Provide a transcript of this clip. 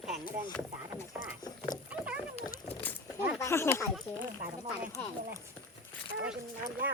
แข่งเดินศึกษาธรรมชาติ ป่าดิบชื้นป่าแห้งเลย กินน้ำยาก